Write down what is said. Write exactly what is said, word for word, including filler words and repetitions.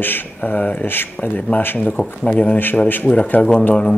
Is, és egyéb más indokok megjelenésével is újra kell gondolnunk.